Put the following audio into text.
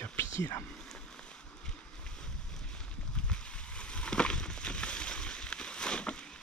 Il a piqué là.